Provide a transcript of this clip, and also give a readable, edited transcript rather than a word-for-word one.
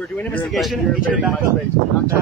We're doing an investigation. I need you to back up.